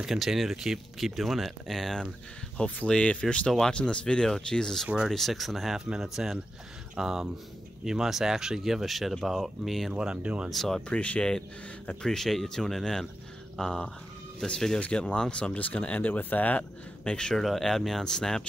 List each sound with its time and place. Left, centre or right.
0.0 s speech: centre
2.5 s speech: left; by 4.8 s centre
5.0 s speech: centre
9.9 s speech: right
10.5 s speech: centre
10.9 s speech: left
12.0 s speech: centre
14.8 s speech: left
17.0 s speech: centre
17.4 s speech: centre